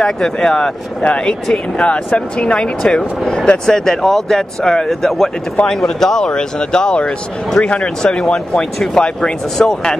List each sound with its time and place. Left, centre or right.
0.0 s speech: centre
2.8 s speech: centre